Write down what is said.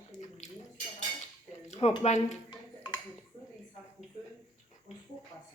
6 วัน